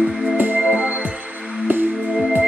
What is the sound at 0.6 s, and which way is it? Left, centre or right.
Music, right.